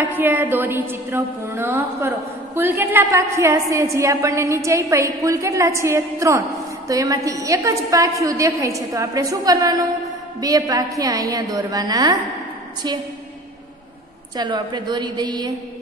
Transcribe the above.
પાંખિયા દોરી ચિત્ર પૂર્ણ કરો. કુલ કેટલા પાંખિયા હશે? જે આપણને નીચે આપ્યા એ કુલ કેટલા છે? 3. તો એમાંથી એક જ પાંખિયું દેખાય છે, તો આપણે શું કરવાનું? બે પાંખિયા અહીંયા દોરવાના છે. ચાલો આપણે દોરી દઈએ.